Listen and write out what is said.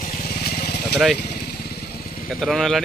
Tatray. Katro na lang.